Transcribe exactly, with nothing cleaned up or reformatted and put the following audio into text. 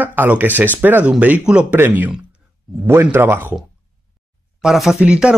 A lo que se espera de un vehículo premium. Buen trabajo. Para facilitar